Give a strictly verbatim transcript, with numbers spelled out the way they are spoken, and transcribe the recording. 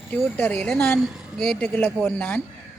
டியூட்டரியில் நான் கேட்டுக்குள்ளே போனான்.